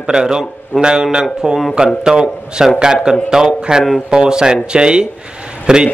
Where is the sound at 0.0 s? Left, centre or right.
Centre.